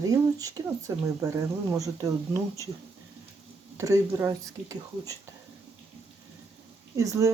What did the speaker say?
Тарілочки, ну це ми беремо. Ви можете одну чи три брати, скільки хочете. І зливаємо.